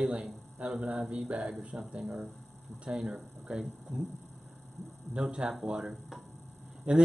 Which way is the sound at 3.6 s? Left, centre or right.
Centre.